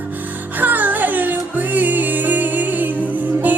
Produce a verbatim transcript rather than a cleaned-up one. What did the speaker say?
Але люби.